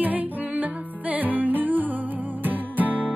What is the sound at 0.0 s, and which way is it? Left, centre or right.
Music, right.